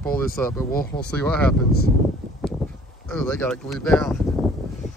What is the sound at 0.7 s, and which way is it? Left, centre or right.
Speech, left.